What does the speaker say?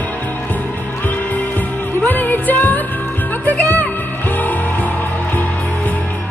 이번엔 이쪽 더 크게!